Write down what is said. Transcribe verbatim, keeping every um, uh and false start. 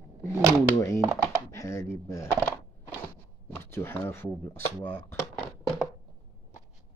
اللي مولوعين بحالي بالتحف وبالاسواق.